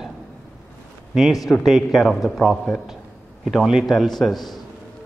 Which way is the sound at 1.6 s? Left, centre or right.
Centre.